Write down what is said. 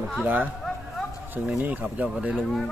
ກິລາ. ເຊິ່ງໃນນີ້ຂ້າພະເຈົ້າກໍໄດ້ລົງ